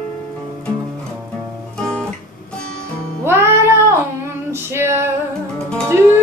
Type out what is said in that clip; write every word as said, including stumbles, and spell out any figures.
Why don't you do?